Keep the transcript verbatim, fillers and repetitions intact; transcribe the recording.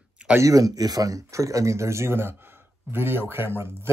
I even, if I'm trick, I mean, there's even a video camera there.